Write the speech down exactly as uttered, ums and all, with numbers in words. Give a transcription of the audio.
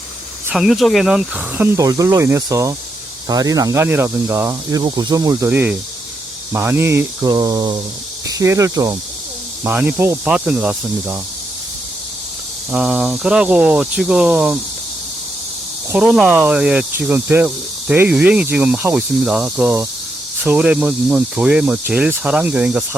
상류 쪽에는 큰 돌들로 인해서 다리 난간이라든가 일부 구조물들이 많이 그 피해를 좀 많이 보고 봤던 것 같습니다. 아, 그러고 지금 코로나에 지금 대, 대유행이 지금 하고 있습니다. 그 서울에 뭐, 뭐 교회 뭐 제일 사랑교회인가.